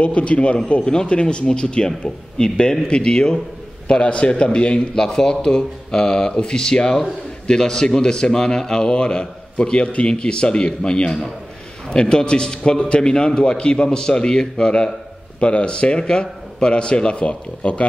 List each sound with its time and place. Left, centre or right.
0.0 s a man's voice: left